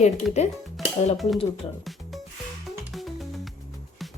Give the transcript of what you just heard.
எடுத்துக்கிட்டு அதில் புழிஞ்சு விட்டுறணும்.